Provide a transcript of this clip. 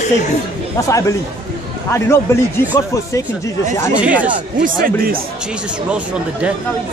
Saved him. That's what I believe. I do not believe God forsaken Jesus. Jesus, who said this? Jesus rose from the dead.